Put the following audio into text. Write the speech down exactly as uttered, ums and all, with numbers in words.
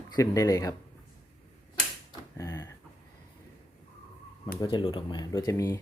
ขึ้นได้เลยครับ อ่า มันก็จะหลุดออกมา โดยจะมี